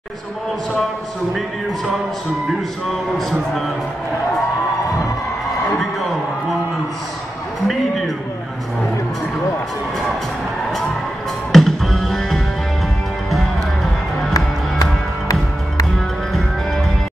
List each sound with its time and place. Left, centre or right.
3.2 s a man's voice: centre
7.6 s a man's voice: centre
11.5 s music: centre
14.3 s music: left